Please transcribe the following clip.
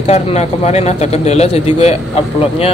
Karena kemarin ada kendala, jadi gue uploadnya.